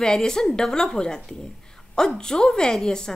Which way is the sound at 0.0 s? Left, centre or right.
Centre.